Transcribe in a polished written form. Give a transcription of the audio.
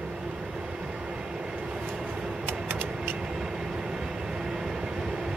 (no speech)